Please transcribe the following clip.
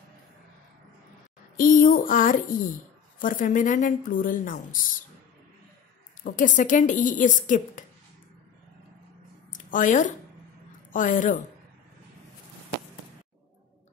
EURE for feminine and plural nouns. Okay, second E is skipped. Euer, eure.